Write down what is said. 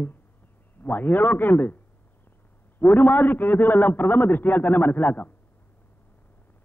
വഴികളൊക്കെ ഉണ്ട്. ഒരുമാതിരി കേസുകളെല്ലാം പ്രഥമ ദൃഷ്ടിയാൽ തന്നെ മനസ്സിലാക്കാം.